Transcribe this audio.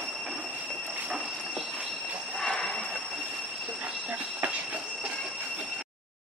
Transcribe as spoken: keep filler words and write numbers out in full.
(no speech)